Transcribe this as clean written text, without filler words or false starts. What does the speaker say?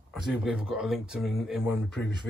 I do believe I've got a link to them in one of my previous